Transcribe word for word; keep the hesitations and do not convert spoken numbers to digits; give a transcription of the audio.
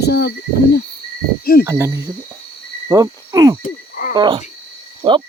Sa ano niya? Ang dami dito. Hop. Mm. Ah. Hop.